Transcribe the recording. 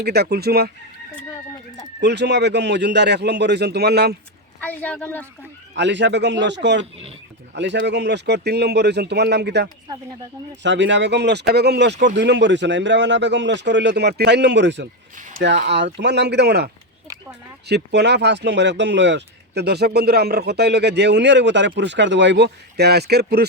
কিতা? কুলসুমা, কুলসুমা বেগম মজুমদার 1 নম্বর হইছেন। তোমার নাম? আলিশা বেগম লস্কর। আলিশা বেগম লস্কর, আলিশা বেগম লস্কর 3 নম্বর হইছেন। তোমার নাম কিতা? সাবিনা বেগম লস্কর। বেগম লস্কর 2 নম্বর হইছেন। ইমরানা বেগম লস্কর হইল তোমার 4 নম্বর হইছেন। আর তোমার নাম কিতা মোনা? শিবপনা 5 নম্বর, একদম লয়স। তো দর্শক বন্ধুরা, আমরা কথাই লগে যে উনি রইব তারে পুরস্কার দেওয়াইব। তে আজকের পুরস্কার।